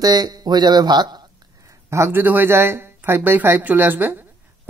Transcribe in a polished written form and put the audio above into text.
হয়ে যাবে ভাগ, ভাগ যদি হয়ে যায় 5/5 চলে আসবে।